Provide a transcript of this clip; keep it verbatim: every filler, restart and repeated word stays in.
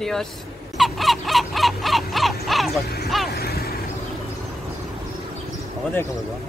Bak. Havada yakaladı.